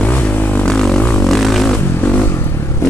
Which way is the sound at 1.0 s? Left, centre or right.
Left.